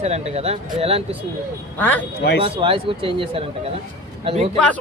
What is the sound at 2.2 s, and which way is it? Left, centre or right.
Speech, left.